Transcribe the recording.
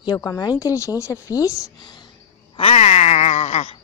E eu, com a maior inteligência, fiz. Ah!